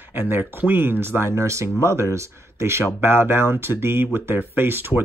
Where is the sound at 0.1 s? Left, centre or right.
Right.